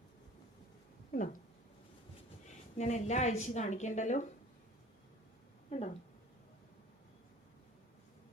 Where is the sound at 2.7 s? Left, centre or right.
Left.